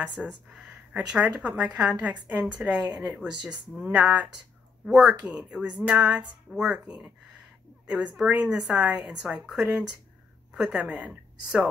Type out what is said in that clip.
I tried to put my contacts in today and it was just not working. It was not working. It was burning this eye, and so I couldn't put them in. So